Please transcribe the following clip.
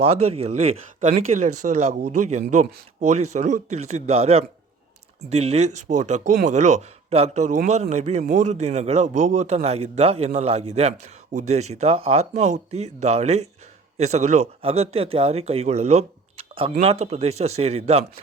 ಮಾದರಿಯಲ್ಲಿ ತನಿಖೆ ನಡೆಸಲಾಗುವುದು ಎಂದು ಪೊಲೀಸರು ತಿಳಿಸಿದ್ದಾರೆ. ದಿಲ್ಲಿ ಸ್ಫೋಟಕ್ಕೂ ಮೊದಲು ಡಾಕ್ಟರ್ ಉಮರ್ ನಬಿ 3 ದಿನಗಳ ಭೂಗತನಾಗಿದ್ದ ಎನ್ನಲಾಗಿದೆ. ಉದ್ದೇಶಿತ ಆತ್ಮಾಹುತಿ ದಾಳಿ ಎಸಗಲು ಅಗತ್ಯ ತಯಾರಿ ಕೈಗೊಳ್ಳಲು ಅಜ್ಞಾತ ಪ್ರದೇಶ ಸೇರಿದ್ದ.